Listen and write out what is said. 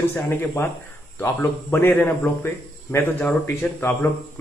से आने के बाद तो आप लोग बने रहना ब्लॉग पे। मैं तो जा रहा हूँ ट्यूशन, तो आप लोग।